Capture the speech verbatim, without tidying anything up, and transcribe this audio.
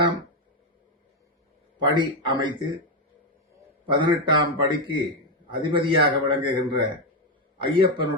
படி அமைத்து பதினெட்டாம் படிக்கு அதிபதியாக விளங்குகின்ற ஐயப்பனுடைய.